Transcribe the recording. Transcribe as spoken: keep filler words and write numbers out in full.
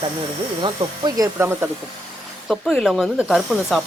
தன்மை உள்ளது. இதனால் தொப்பை ஏற்படாமல் தடுக்கும். தொப்பை உள்ளவங்க வந்து இந்த கருப்புளுந்து சாப்பிட.